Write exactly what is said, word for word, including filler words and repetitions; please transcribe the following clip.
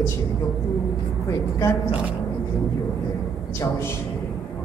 而且又不会干扰我们原有的教学。